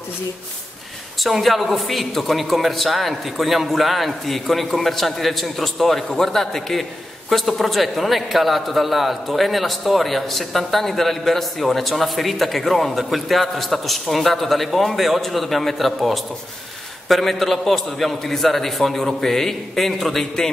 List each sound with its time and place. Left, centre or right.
1.2 s a man's voice: centre